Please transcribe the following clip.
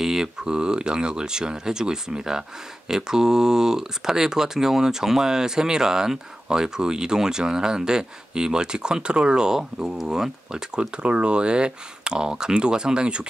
AF 영역을 지원을 해주고 있습니다. Spot AF 같은 경우는 정말 세밀한 AF 이동을 지원을 하는데 이 multi controller 이 부분, multi controller의 감도가 상당히 좋기.